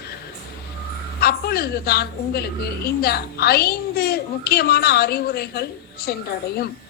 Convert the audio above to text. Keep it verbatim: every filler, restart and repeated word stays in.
அப்பொழுதுதான் உங்களுக்கு இந்த ஐந்து முக்கியமான அறிவுரைகள் சென்றடையும்.